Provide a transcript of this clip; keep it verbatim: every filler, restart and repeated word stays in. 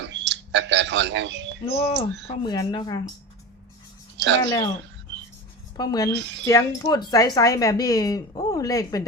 อากาศร้อนแห้ง โอ้พ่อเหมือนเนาะค่ะ ครับ มาแล้วพ่อเหมือนเสียงพูดใสๆแบบนี้ โอ้เลขเป็น